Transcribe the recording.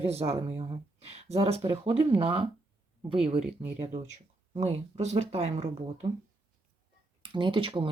В'язали ми його. Зараз переходимо на виворітний рядочок. Ми розвертаємо роботу. Ниточку ми